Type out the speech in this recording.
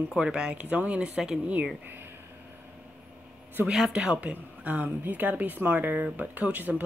quarterback. He's only in his second year. So we have to help him. He's got to be smarter, but coaches and